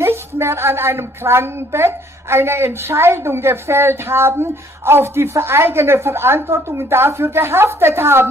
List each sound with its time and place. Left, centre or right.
0.0 s a woman's voice: right